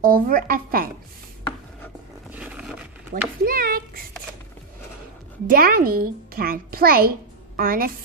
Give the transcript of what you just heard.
over a fence. What's next? Danny can't play on a